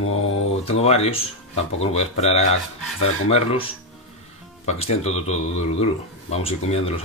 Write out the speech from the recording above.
Como tengo varios, tampoco no voy a esperar a empezar a comerlos para que estén todo, todo duro, duro. Vamos a ir comiéndolos.